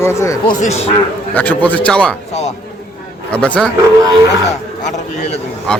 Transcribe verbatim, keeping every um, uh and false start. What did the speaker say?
আছে। পঁচিশ। একশো পঁচিশ চাওয়া। চাওয়া। আর বেচা? আঠারো বিশ হলে।